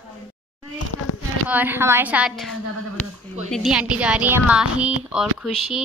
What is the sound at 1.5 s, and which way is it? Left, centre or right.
A woman's voice, centre.